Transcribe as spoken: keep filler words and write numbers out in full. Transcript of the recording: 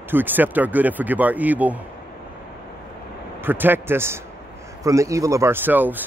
To accept our good and forgive our evil. Protect us from the evil of ourselves.